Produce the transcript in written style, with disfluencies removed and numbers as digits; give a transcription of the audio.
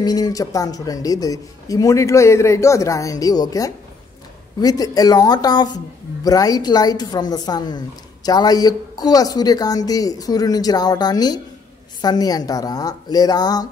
Meaning చెప్తాను చూడండి. ఈ మూడిట్లో ఏది రైటో అది రాయండి. Okay, with a lot of bright light from the sun, చాలా ఎక్కువ సూర్యకాంతి సూర్యుడి నుంచి రావటాన్ని సన్నీ అంటారా, లేదా?